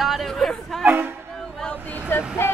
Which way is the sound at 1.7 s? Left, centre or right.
Left.